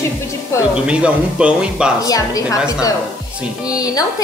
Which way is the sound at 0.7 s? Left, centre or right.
Centre.